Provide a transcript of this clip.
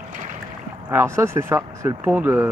Alors ça, c'est ça, c'est le pont de